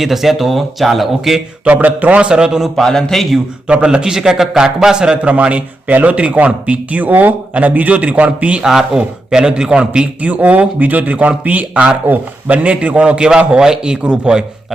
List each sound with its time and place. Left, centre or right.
0.0 s speech: centre
1.6 s a man's voice: right
2.8 s speech: centre
3.7 s a man's voice: right
8.6 s a man's voice: centre
10.2 s a man's voice: right